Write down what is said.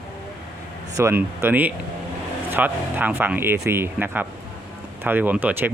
ส่วนตัวนี้ ช็อตทางฝั่ง AC นะครับ เท่าที่ผมตรวจเช็ค